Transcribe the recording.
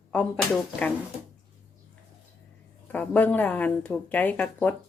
อ่อมปลาดุกกัน ก็เบิ่งแล้วหั้นถูกใจก็กด